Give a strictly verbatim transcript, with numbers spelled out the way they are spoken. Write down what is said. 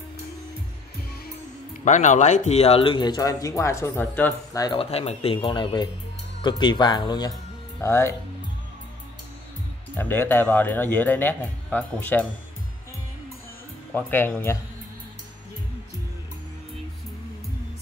Bác nào lấy thì uh, liên hệ cho em Chiến qua hai số điện thoại trên. Đây các bác thấy mặt tiền con này về cực kỳ vàng luôn nha. Đấy. Em để tay vào để nó dễ lấy nét này, các bác cùng xem. Quá keng luôn nha.